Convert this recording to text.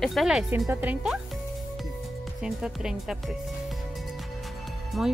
¿Esta es la de 130? Sí. 130 pesos. Muy